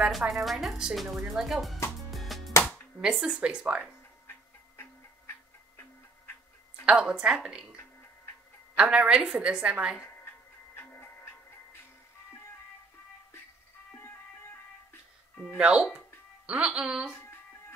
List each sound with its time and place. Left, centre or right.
0.0 s speech: centre
2.0 s music: centre
3.0 s a woman's voice: centre
4.3 s music: left
6.9 s a woman's voice: centre
8.7 s a woman's voice: centre
10.2 s music: left
13.9 s music: left
15.5 s a woman's voice: centre
17.2 s music: left